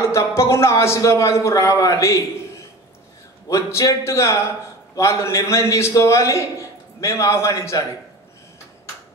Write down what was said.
తప్పకుండా ఆసిఫాబాద్కు రావాలి. వచ్చేట్టుగా వాళ్ళు నిర్ణయం తీసుకోవాలి, మేము ఆహ్వానించాలి.